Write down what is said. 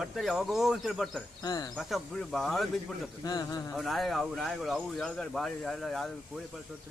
ಬರ್ತಾರೆ, ಯಾವಾಗೋ ಒಂದ್ಸಲ ಬರ್ತಾರೆ. ಕಸ ಭಾಳ ಬಿದ್ದುಬಿಡ್ತದೆ. ಅವು ನಾಯಿಗಳು ಅವು ಎಳ್ದಾರೆ ಭಾಳ ಎಲ್ಲ ಯಾವ್ದು ಕೋಳಿ ಪಳಿ.